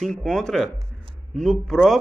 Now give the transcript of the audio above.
Encontra no próprio.